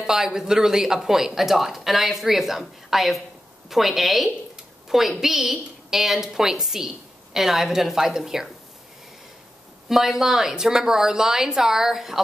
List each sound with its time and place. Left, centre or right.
0.0 s a woman's voice: centre
9.8 s speech: centre